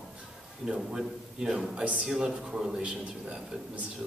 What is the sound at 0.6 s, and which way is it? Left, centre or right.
A man's voice, centre.